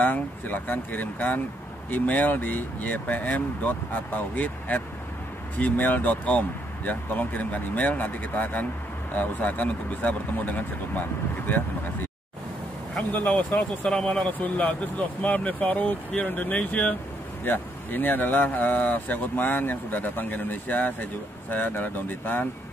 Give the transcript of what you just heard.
Silakan kirimkan email di ypm.attauhid@gmail.com ya. Tolong kirimkan email, nanti kita akan usahakan untuk bisa bertemu dengan Syekh Utsman gitu ya. Terima kasih. Alhamdulillah wassalatu wassalamu ala Rasulillah. This is Uthman bin Farouk here in Indonesia. Ya, ini adalah Syekh Utsman yang sudah datang ke Indonesia. Saya adalah Dondy Tan.